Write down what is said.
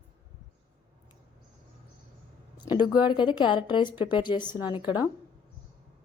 డుగ్గువాడికి అయితే carrot rice prepare చేస్తున్నాను ఇక్కడ.